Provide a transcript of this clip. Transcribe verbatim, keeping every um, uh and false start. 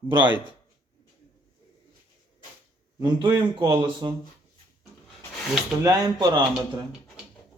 Bright. Монтуємо колесо. Виставляємо параметри.